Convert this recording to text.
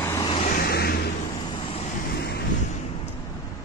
(no speech)